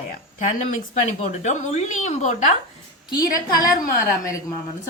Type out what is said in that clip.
ரெண்டும் மிக்ஸ் பண்ணி போட்டுட்டோம். உள்ளியும் போட்டா கீரை கலர் மாறாம இருக்குமா.